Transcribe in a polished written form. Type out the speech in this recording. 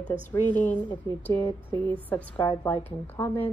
This reading. If you did, please subscribe, like, and comment.